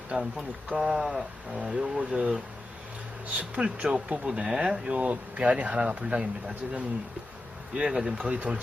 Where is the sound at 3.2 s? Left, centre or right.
Right.